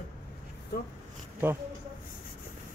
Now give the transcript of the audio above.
Po.